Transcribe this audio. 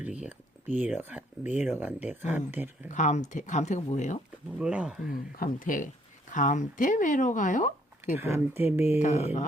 이렇게 매러 간대 감태를. 감태. 감태가 뭐예요? 몰라. 감태. 감태 매러 가요? 그게 뭐야? 감태 다가.